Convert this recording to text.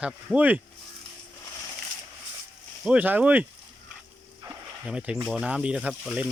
ครับหุ้ย หุ้ยสายหุ้ย ยังไม่ถึงบ่อน้ำดีนะครับเล่น